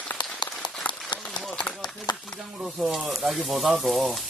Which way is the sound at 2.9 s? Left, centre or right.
Centre.